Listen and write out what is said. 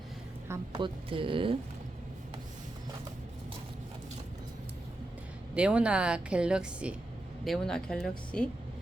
한 포트. 네오나 갤럭시, 네오나 갤럭시.